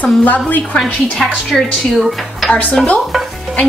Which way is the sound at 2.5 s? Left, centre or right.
Left.